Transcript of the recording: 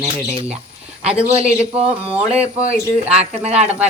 ഇടയില്ല. അതുപോലെ ഇതിപ്പോൾ മോള് ഇപ്പോൾ ഇത് ആക്കുന്ന കാണുമ്പോൾ.